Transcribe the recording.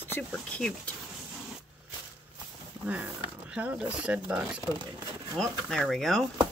Super cute. Now, how does said box open? Oh, there we go.